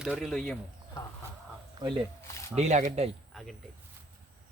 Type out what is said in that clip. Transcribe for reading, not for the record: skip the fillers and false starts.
ধরে লইয়ে মু। হ্যাঁ হ্যাঁ হ্যাঁ। ওইলে ডিল আগেরটাই। আগের ডে।